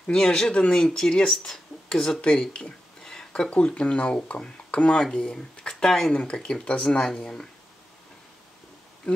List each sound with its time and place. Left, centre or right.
0.1 s speech: centre
2.5 s a sound: centre
3.4 s speech: left
5.0 s speech: centre